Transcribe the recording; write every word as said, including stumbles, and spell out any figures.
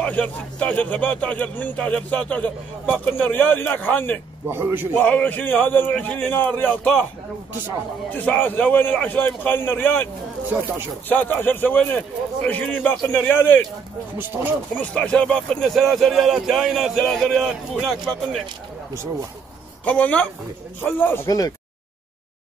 عشر، ستة عشر، سبعة عشر، ثمانية عشر، تسعة عشر، باقي لنا ريال هناك حالنا. واحد وعشرين. واحد وعشرين، هذا ال عشرين هنا الريال طاح. تسعة. تسعة سوينا العشرة يبقى لنا ريال. تسعة عشر. تسعة عشر سوينا عشرين باقي لنا ريالين. خمسة عشر. خمسة عشر باقي لنا ثلاثة ريالات هنا، ثلاثة ريالات وهناك باقي لنا. بس روح. قبلنا خلص. أقول لك.